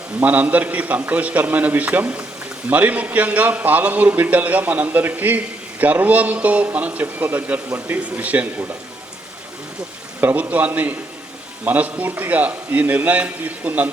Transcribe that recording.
మనందరికీ సంతోషకరమైన విషయం. మరీ ముఖ్యంగా పాలమూరు బిడ్డలుగా మనందరికీ గర్వంతో మనం చెప్పుకోదగ్గటువంటి విషయం కూడా. ప్రభుత్వాన్ని మనస్ఫూర్తిగా ఈ నిర్ణయం తీసుకున్నందుకు.